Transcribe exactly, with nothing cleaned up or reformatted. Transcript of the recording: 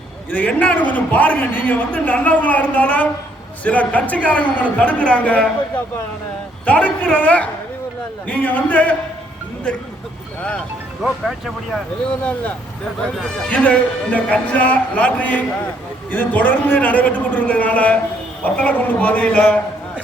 இதை என்னன்னு கொஞ்சம் பாருங்க. நீங்க வந்து நல்லவங்களா இருந்தாலும் சில கட்சிக்காரங்க உங்களை தடுக்கிறாங்க. தடுக்கிறத நீங்க வந்து இந்த இது இந்த கஞ்சா லாட்டரி இது தொடர்ந்து நடைபெற்றுக் கொண்டிருக்கிறதுனால வத்தலக்குண்டு பகுதியில்.